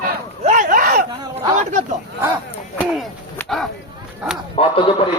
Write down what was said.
ఆ తదుపరి.